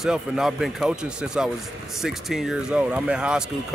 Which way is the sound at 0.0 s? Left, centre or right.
Centre.